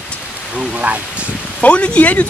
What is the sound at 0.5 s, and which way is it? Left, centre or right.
Rain on surface, right.